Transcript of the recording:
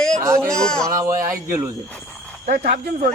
લાગે એવું ભણા હોય આવી જ ગયેલું છે. તમે થાપ કેમ છોડી?